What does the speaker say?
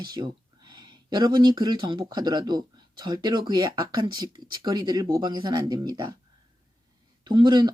하시오. 여러분이 그를 정복하더라도 절대로 그의 악한 짓거리들을 모방해서는 안 됩니다. 동물은